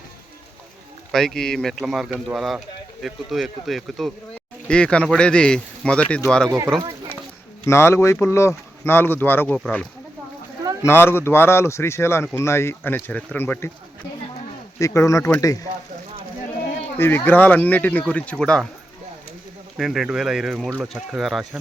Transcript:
పైకి మెట్ల మార్గం ద్వారా ఎక్కుతూ ఎక్కుతూ ఎక్కుతూ ఈ కనపడేది మొదటి ద్వార గోపురం. నాలుగు వైపుల్లో నాలుగు ద్వార గోపురాలు, నాలుగు ద్వారాలు శ్రీశైలానికి ఉన్నాయి అనే చరిత్రను బట్టి ఇక్కడ ఉన్నటువంటి ఈ విగ్రహాలన్నిటిని గురించి కూడా నేను 2023లో చక్కగా రాశాను.